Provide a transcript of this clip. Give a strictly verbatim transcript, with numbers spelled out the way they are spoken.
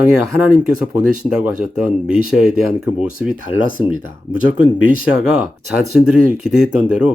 하나님께서 보내신다고 하셨던 메시아에 대한 그 모습이 달랐습니다. 무조건 메시아가 자신들이 기대했던 대로.